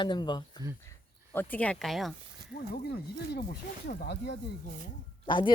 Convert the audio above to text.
하는 법. 어떻게 할까요? 뭐 여기는 이래저래 뭐 시험치나 놔둬야 돼 이거. 나도.